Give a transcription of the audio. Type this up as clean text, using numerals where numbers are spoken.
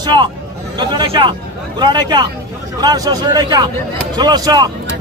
1400 টাকা, 15 টাকা, 1500, 16 টাকা, 1600।